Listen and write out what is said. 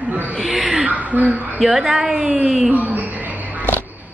Giữa đây.